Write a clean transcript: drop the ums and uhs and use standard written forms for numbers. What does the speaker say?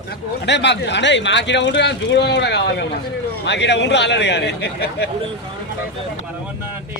అంటే మాకు ఈడ ఉంటు కానీ జూడో కూడా కావాలి కదా. మాకు ఈడ ఉంటు ఆల్రెడీ కానీ. రవణ అంటే.